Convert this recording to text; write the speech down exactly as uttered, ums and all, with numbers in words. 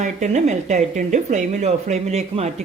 ആയിട്ട് തന്നെ മെൽറ്റായിട്ടുണ്ട്. Flame law ഫ്ലെയിമിലേക്ക് മാറ്റി.